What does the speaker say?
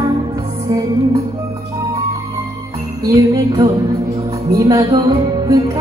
せん。夢と見まごう。